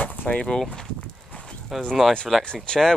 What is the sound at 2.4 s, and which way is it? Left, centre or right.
Speech, centre.